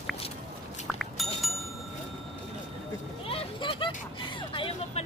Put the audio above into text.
Ayaw mo.